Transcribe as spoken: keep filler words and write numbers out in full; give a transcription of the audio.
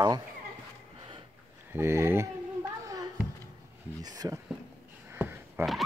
Calma. Ei. Isso. Vai.